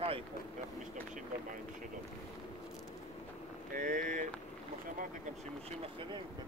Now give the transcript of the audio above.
חי, אנחנו משתמשים במים שלו. כמו שאמרתי, גם שימושים אחרים.